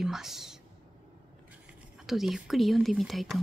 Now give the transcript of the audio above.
ます。後でゆっくり読んでみたいと。